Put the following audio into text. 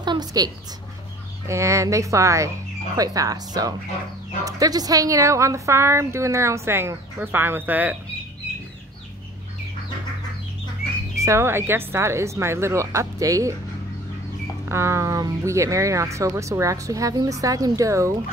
Them escaped. And they fly quite fast, so they're just hanging out on the farm, doing their own thing. We're fine with it. So I guess that is my little update. We get married in October, so we're actually having the stag and doe.